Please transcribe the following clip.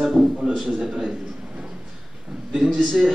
Onu sözlep bereýin. Birincisi.